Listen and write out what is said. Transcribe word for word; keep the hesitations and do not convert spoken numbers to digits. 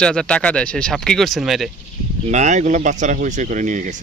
হাজার টাকা দেয়, সেই সাপ কি করছেন মেরে? না, এগুলো বাচ্চারা হইচই করে নিয়ে গেছে।